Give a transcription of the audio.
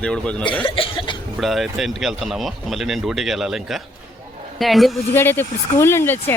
దేవుడి భోజనాలు. ఇప్పుడు అయితే ఇంటికి వెళ్తున్నాము. మళ్ళీ నేను డ్యూటీకి వెళ్ళాలి ఇంకా. అండి బుజ్జిగాడు అయితే ఇప్పుడు స్కూల్ నుండి వచ్చాడు.